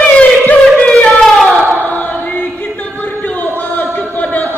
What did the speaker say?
Dunia. Mari kita berdoa kepada